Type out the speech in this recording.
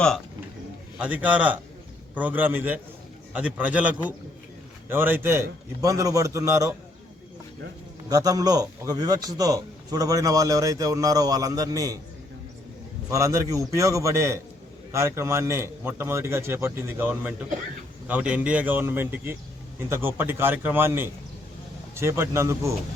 అధికార ప్రోగ్రాం ఇదే. అది ప్రజలకు ఎవరైతే ఇబ్బందులు పడుతున్నారో, గతంలో ఒక వివక్షతో చూడబడిన వాళ్ళు ఎవరైతే ఉన్నారో వాళ్ళందరికీ ఉపయోగపడే కార్యక్రమాన్ని మొట్టమొదటిగా చేపట్టింది గవర్నమెంట్. కాబట్టి ఎన్డీఏ గవర్నమెంట్కి ఇంత గొప్పటి కార్యక్రమాన్ని చేపట్టినందుకు.